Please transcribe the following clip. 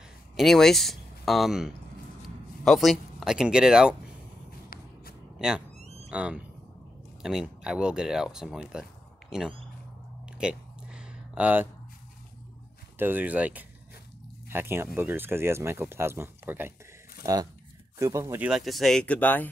Anyways, hopefully I can get it out. Yeah, I mean, I will get it out at some point, but, you know. Okay. Dozer's, like, hacking up boogers because he has mycoplasma. Poor guy. Koopa, would you like to say goodbye?